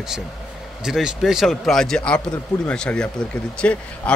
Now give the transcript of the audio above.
যেটা স্পেশাল প্রাইজে আপনাদের পূর্ণিমার শাড়ি আপনাদেরকে দিচ্ছে।